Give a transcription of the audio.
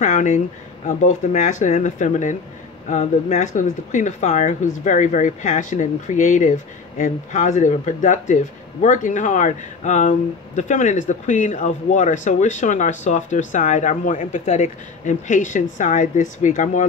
Crowning both the masculine and the feminine. The masculine is the Queen of Fire, who's very, very passionate and creative and positive and productive, working hard. The feminine is the Queen of Water. So we're showing our softer side, our more empathetic and patient side this week, our more